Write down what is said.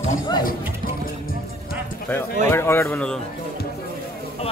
अगाडि नजाउनु।